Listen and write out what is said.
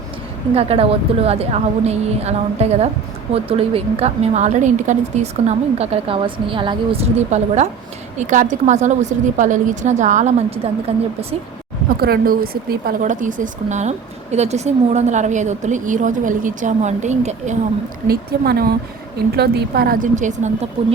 ఇంకా అక్కడ ఒత్తులు, అదే ఆవు నెయ్యి అలా ఉంటాయి కదా ఒత్తులు, ఇవి ఇంకా మేము ఆల్రెడీ ఇంటికాడ నుంచి తీసుకున్నాము. ఇంకా అక్కడ కావాల్సినవి అలాగే ఉసిరి దీపాలు కూడా ఈ కార్తీక మాసంలో ఉసిరి దీపాలు వెలిగించినా చాలా మంచిది. అందుకని చెప్పేసి ఒక 2 ఉసిరి దీపాలు కూడా తీసేసుకున్నాను. ఇది వచ్చేసి 365 ఒత్తులు ఈ రోజు వెలిగించాము అంటే ఇంకా నిత్యం మనం ఇంట్లో దీపారాధన చేసినంత పుణ్యం.